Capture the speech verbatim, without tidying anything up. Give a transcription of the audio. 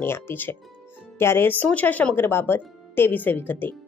આપી છે. ત્યારે શું છે સમગ્ર બાબત તે વિશે વિગતે.